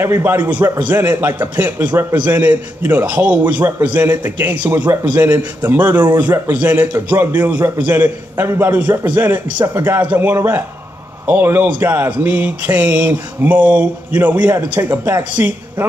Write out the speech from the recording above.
Everybody was represented, like the pimp was represented, you know, the hoe was represented, the gangster was represented, the murderer was represented, the drug dealer was represented. Everybody was represented except for guys that want to rap. All of those guys, me, Kane, Mo, you know, we had to take a back seat. And I